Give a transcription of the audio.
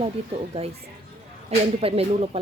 Dito oh guys. Ay, ando pa, may lulo pala.